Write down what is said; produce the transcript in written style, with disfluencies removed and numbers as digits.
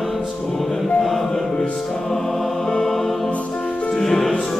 Cold and covered with scars. Still.